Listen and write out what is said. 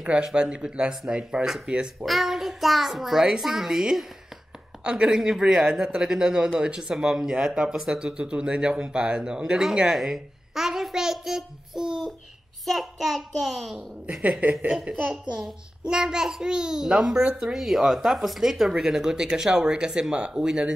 Crash Bandicoot last night para sa PS4. I wanted that one. Surprisingly, ang galing ni Brianna. Talaga nanonood siya sa mom niya. Tapos natututunan niya kung paano. Ang galing nga eh. I to see sister thing. Sister thing. Number 3. Number 3. Oh, tapos later, we're gonna go take a shower kasi mauwi na rin.